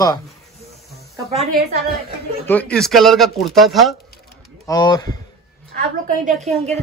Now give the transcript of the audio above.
कपड़ा ढेर सारा रखे थे। तो इस कलर का कुर्ता था और आप लोग कहीं देखे होंगे तो।